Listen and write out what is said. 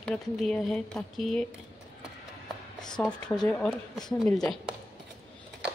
रख दिया है ताकि ये सॉफ्ट हो जाए और इसमें मिल जाए।